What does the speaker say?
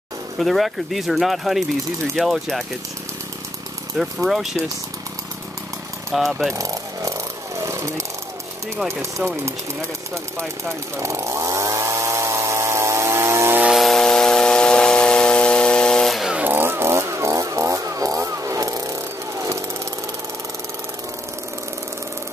For the record, these are not honeybees, these are yellow jackets. They're ferocious, but they sting like a sewing machine. I got stung 5 times by one.